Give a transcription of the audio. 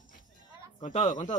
Con todo, con todo.